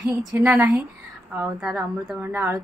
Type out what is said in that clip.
ଛେନା ନାହିଁ। ଆଉ ତାର ଅମୃତଭଣ୍ଡା ଆଳୁ।